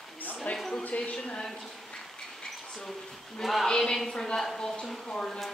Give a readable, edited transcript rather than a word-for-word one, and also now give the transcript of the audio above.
Slight rotation out. So really aiming for that bottom corner.